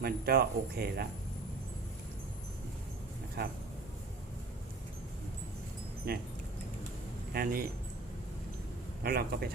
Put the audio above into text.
มันก็โอเคแล้ว นะครับ เนี่ย แค่นี้ แล้วเราก็ไป